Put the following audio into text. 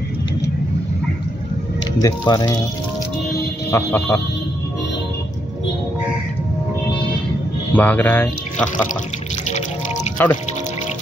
देख पा रहे हैं आप, भाग रहा है।